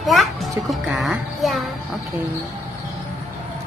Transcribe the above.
Ya. Cukup kah? Ya. Oke.